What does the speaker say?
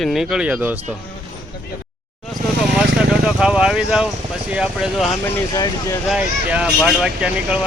નીકળીએ દોસ્તો. દોસ્તો, તો મસ્ત ડોડો ખાવા આવી જાવ. પછી આપણે જો સામેની સાઈડ જે જાય ત્યાં ભાડવાક્યા નીકળવા.